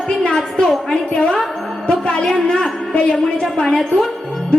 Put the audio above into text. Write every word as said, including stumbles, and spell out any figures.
ती नाचतो आणि तेव्हा तो कालिया नाग त्या यमुनेच्या पाण्यातून.